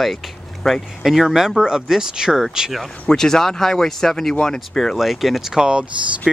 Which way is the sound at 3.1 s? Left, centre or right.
Centre.